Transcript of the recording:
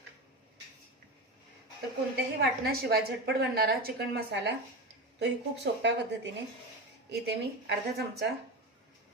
तर कोणत्याही वाटणाशिवाय झटपट बनणारा चिकन मसाला, तोही खूप सोप्या पद्धतीने. इथे मी अर्धा चमचा.